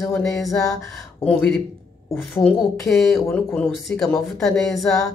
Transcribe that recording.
Neza, umubiri ufunguke, ubone ukuntu usiga amavuta neza.